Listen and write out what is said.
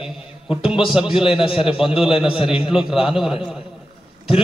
కుటుంబ సభ్యులైనా సరే, బంధువులైనా సరే ఇంట్లోకి రానివ్వరండి.